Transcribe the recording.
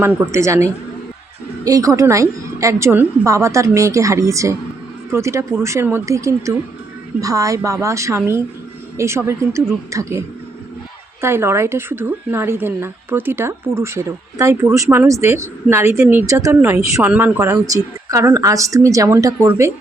করতে জানে। এই ঘটনায় একজন বাবা তার মেয়েকে হারিয়েছে। প্রতিটা পুরুষের মধ্যেই কিন্তু ভাই, বাবা, স্বামী এইসবের কিন্তু রূপ থাকে। তাই লড়াইটা শুধু নারীদের না, প্রতিটা পুরুষেরও। তাই পুরুষ মানুষদের নারীদের নির্যাতন নয়, সম্মান করা উচিত। কারণ আজ তুমি যেমনটা করবে,